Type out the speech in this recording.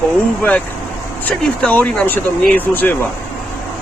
Połówek, czyli w teorii nam się to mniej zużywa.